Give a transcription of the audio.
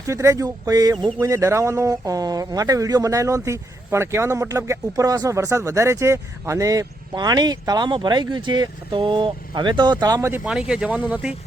સુરક્ષિત રહેજો. કોઈ હું કોઈને ડરાવવાનો માટે વિડીયો બનાવેલો નથી, પણ કહેવાનો મતલબ કે ઉપરવાસમાં વરસાદ વધારે છે અને પાણી તળાવમાં ભરાઈ ગયું છે, તો હવે તો તળાવમાંથી પાણી કે જવાનું નથી.